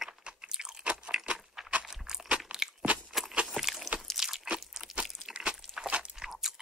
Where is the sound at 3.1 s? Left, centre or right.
Centre.